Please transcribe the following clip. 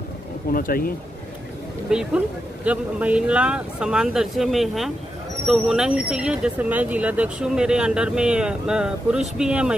होना चाहिए? बिल्कुल, जब महिला समान दर्जे में है तो होना ही चाहिए। जैसे मैं जिलाध्यक्ष हूँ, मेरे अंडर में पुरुष भी हैं,